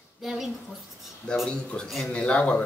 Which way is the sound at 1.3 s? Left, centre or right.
Centre.